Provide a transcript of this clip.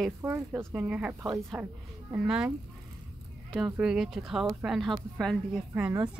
Forward. Feels good in your heart, Polly's heart, and mine. Don't forget to call a friend, help a friend, be a friend. Listen.